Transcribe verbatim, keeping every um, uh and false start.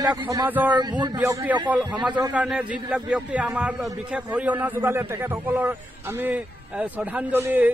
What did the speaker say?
সমাজৰ মূল ব্যক্তিসকল, সমাজৰ কাৰণে যিবিলাক ব্যক্তি আমাৰ বিশেষ অৰিহণা যোগালে, তেখেতসকলৰ আমি শ্ৰদ্ধাঞ্জলি।